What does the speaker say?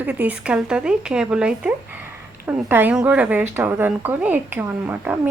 తీసుకెళ్తుంది కేబుల్ అయితే, టైం కూడా వేస్ట్ అవ్వదు అనుకొని ఎక్కామన్నమాట.